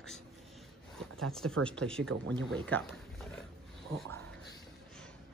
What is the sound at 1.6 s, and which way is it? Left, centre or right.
Speech, centre.